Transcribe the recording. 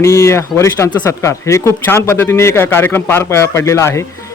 आणि वरिष्ठांचा सत्कार हे खूप छान पद्धतीने एक कार्यक्रम पार पडलेला आहे.